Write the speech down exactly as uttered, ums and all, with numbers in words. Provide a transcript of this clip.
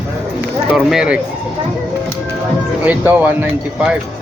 Turmeric. Ito, one ninety-five.